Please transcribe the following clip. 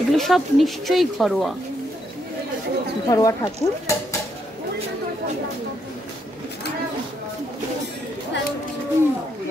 এগুলো সব নিশ্চয়ই ঘরোয়া ঘরোয়া ঠাকুর।